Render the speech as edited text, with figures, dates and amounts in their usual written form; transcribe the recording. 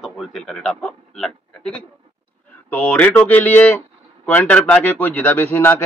तो होलसेल का रेट आपको लग जाएगा, ठीक है। तो रेटों के लिए क्विंटल पे आके कोई जिदा बेसी ना करें।